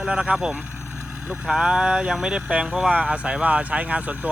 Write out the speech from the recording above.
แล้วนะครับผม ลูกค้ายังไม่ได้แปลงเพราะว่าอาศัยว่าใช้งานส่วนตัว